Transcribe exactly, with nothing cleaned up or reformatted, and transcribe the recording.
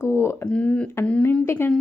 అన్నింటికంటే.